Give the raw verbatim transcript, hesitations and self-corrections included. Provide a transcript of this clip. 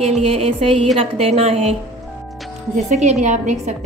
के लिए ऐसे ही रख देना है। जैसे कि अभी आप देख सकते।